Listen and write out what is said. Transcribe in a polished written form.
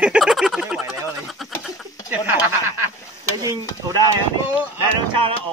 ไม่ไหวแล้วเลย จะยิ่งโอ้ได้ ได้รสชาติแล้ว.